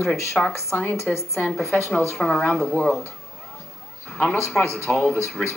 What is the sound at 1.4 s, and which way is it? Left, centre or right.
Speech, left.